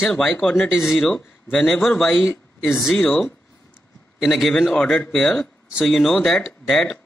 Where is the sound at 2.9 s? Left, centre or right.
Centre.